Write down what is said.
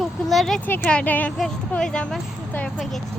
Kokulara tekrardan yaklaştık. O yüzden ben şu tarafa geçeyim.